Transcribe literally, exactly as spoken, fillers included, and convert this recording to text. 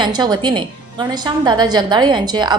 यांच्या वतीने घनश्याम दादा जगदाळे यांचे.